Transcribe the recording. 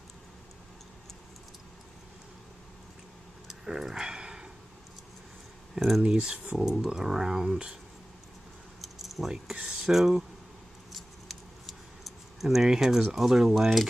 And then these fold around like so. And there you have his other leg.